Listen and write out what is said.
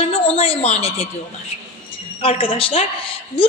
Ona emanet ediyorlar. Arkadaşlar bu